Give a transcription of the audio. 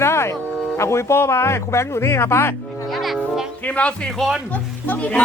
ได้เอาคุยโป้ไปครูแบงค์อยู่นี่เอาไป ทีมเราสี่คน